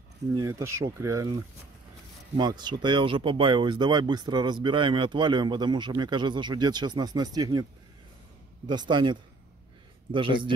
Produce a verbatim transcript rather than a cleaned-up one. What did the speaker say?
Не, это шок реально. Макс, что-то я уже побаиваюсь. Давай быстро разбираем и отваливаем, потому что мне кажется, что дед сейчас нас настигнет, достанет даже здесь.